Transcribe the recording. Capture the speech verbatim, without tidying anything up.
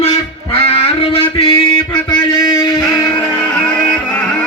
పార్వతీపతయే.